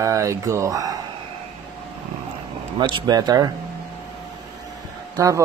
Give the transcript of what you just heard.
I go. Much better. Tapos,